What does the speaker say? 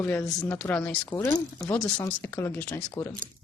Z naturalnej skóry, wodze są z ekologicznej skóry.